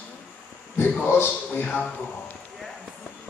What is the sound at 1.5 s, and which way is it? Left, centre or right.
Speech, left.